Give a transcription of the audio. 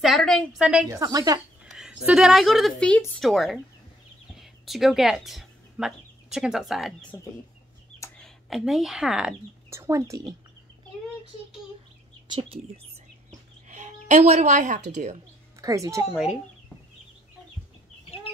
Saturday, Sunday, yes. Something like that. So then I go to the feed store to go get my chickens outside some feed. And they had 20 chickies. And what do I have to do? Crazy chicken lady.